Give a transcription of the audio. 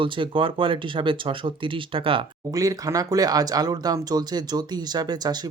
চলছে গড় কোয়ালিটি হিসাবে 630 টাকা। হুগলির খানাকুলে আজ আলুর দাম চলছে জ্যোতি হিসাবে চাষি।